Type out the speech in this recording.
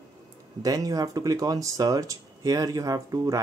Then you have to click on search. Here you have to